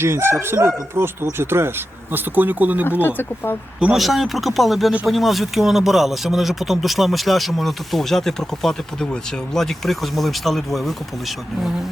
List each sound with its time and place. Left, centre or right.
0.0 s speech: right
3.0 s speech: left
3.9 s speech: centre